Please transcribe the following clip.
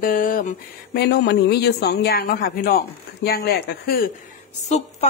เดิม เมนูมื้อนี้มีอยู่สองอย่างเนาะค่ะพี่น้อง อย่างแรกก็คือ ซุปฟัก